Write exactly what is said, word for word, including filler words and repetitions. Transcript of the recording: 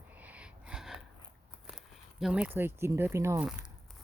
ยังไม่เคยกินด้วยพี่น้อง